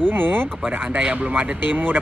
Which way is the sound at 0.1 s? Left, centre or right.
Right.